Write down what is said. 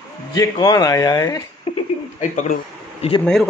ये कौन आया है? आई पकड़ो, ये नहीं रुका।